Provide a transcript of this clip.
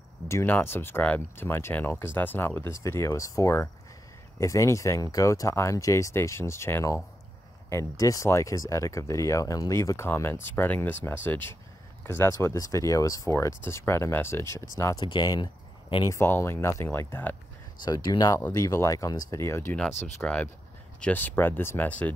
Do not subscribe to my channel, because that's not what this video is for. If anything, go to I'm Jay Station's channel and dislike his Etika video and leave a comment spreading this message, because that's what this video is for. It's to spread a message. It's not to gain any following, nothing like that. So do not leave a like on this video. Do not subscribe. Just spread this message.